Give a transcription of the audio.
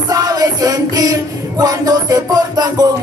Sabe sentir cuando se portan como.